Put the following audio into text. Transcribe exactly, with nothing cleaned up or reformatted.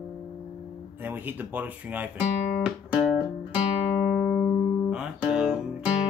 And then we hit the bottom string open. Right? Do, do,